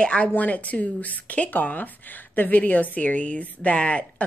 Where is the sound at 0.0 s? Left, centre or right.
Centre.